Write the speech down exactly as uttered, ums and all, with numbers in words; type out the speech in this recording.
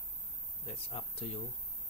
That's up to you.